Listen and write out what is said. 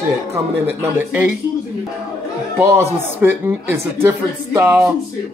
Shit, coming in at number 8. Bars was spitting. It's a different style.